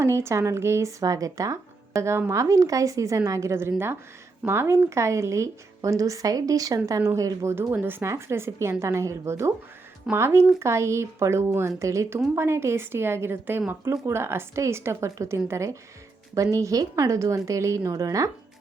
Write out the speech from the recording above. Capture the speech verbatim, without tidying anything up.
ಮನೆ ಚಾನಲ್ಗೆ ಸ್ವಾಗತ. ಇವಾಗ ಮಾವಿನಕಾಯಿ ಸೀಸನ್ ಆಗಿರೋದ್ರಿಂದ ಮಾವಿನಕಾಯಲ್ಲಿ ಒಂದು ಸೈಡ್ ಡಿಶ್ ಅಂತಲೂ ಹೇಳ್ಬೋದು, ಒಂದು ಸ್ನ್ಯಾಕ್ಸ್ ರೆಸಿಪಿ ಅಂತಲೂ ಹೇಳ್ಬೋದು. ಮಾವಿನಕಾಯಿ ಪಳುವು ಅಂತೇಳಿ ತುಂಬಾ ಟೇಸ್ಟಿಯಾಗಿರುತ್ತೆ, ಮಕ್ಕಳು ಕೂಡ ಅಷ್ಟೇ ಇಷ್ಟಪಟ್ಟು ತಿಂತಾರೆ. ಬನ್ನಿ ಹೇಗೆ ಮಾಡೋದು ಅಂತೇಳಿ ನೋಡೋಣ.